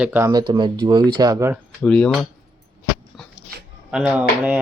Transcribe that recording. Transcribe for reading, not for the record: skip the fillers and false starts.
કામે, તમે જોયું છે આગળ વિડીયોમાં. અને હમણે.